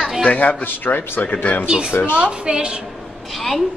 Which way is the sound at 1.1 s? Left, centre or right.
Left.